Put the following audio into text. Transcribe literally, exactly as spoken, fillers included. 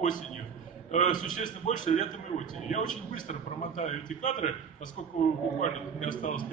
Осенью. Существенно больше летом и осенью. Я очень быстро промотаю эти кадры, поскольку буквально у меня осталось.